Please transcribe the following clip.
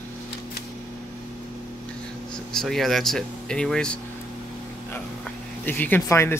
So yeah, that's it. Anyways, if you can find this.